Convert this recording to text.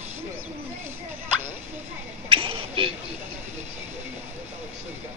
对。所以这个蔬菜的香味。对对。